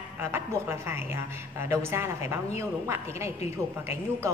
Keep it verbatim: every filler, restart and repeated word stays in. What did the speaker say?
À, bắt buộc là phải à, đầu ra là phải bao nhiêu, đúng không ạ? Thì cái này tùy thuộc vào cái nhu cầu.